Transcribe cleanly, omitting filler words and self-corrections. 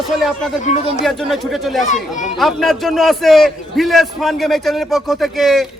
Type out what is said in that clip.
আসলে আপনাদের বিনোদন দেওয়ার জন্য ছুটে চলে আসে। আপনার জন্য আছে village fun game এই চ্যানেলের পক্ষ থেকে।